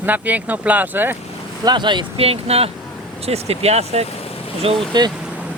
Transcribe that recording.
Na piękną plażę. Plaża jest piękna, czysty piasek, żółty.